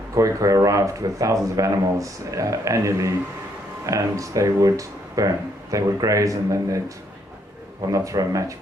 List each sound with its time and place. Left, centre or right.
0.1 s speech: right
7.9 s speech: right